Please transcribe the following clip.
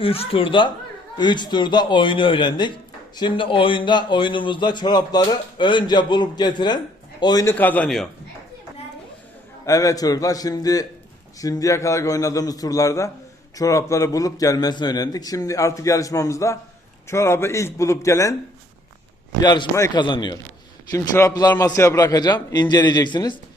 3 turda oyunu öğrendik. Şimdi oyunumuzda çorapları önce bulup getiren oyunu kazanıyor. Evet çocuklar, şimdiye kadar oynadığımız turlarda çorapları bulup gelmesini öğrendik. Şimdi artık yarışmamızda çorabı ilk bulup gelen yarışmayı kazanıyor. Şimdi çorapları masaya bırakacağım. İnceleyeceksiniz.